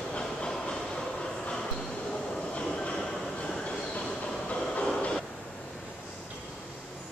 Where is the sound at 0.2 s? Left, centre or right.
Centre.